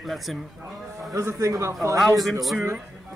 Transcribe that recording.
Lets him. That was the thing about 5 years allows him to ago, wasn't it?